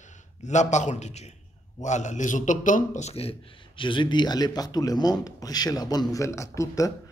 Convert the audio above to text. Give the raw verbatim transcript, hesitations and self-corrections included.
La parole de Dieu. Voilà, les autochtones, parce que Jésus dit, allez partout le monde, prêchez la bonne nouvelle à toutes.